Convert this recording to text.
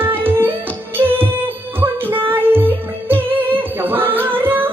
ดีคนไหนไม่ดี อย่าว่า เรา